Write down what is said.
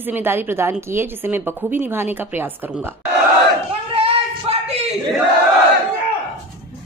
जिम्मेदारी प्रदान की है, जिसे मैं बखूबी निभाने का प्रयास करूंगा। कांग्रेस पार्टी।